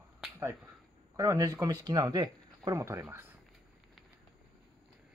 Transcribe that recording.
タイプ。これはねじ込み式なので、これも取れます。